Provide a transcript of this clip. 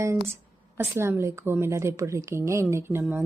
Friends, அஸ்ஸலாமு அலைக்கும். எல்லோரும் எப்படி இருக்கீங்க? இன்றைக்கி நம்ம